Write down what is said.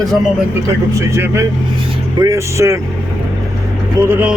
Za moment do tego przejdziemy, bo jeszcze po drodze.